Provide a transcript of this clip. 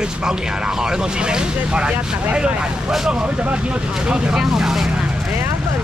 一包尔啦，吼，你讲真的，好来，来，我讲吼，欲食肉羹，你比较方便啦。